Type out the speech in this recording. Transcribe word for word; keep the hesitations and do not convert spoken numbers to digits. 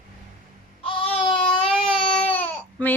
ไม่